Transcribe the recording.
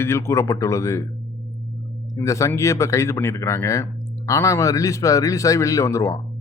இதில் கூறப்பட்டுள்ளது. இந்த சங்கியை இப்போ கைது பண்ணியிருக்கிறாங்க. ஆனால் அவன் ரிலீஸ் ஆகி வெளியில் வந்துடுவான்.